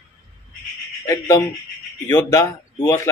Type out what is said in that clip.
एकदम योद्धा डुवर्स।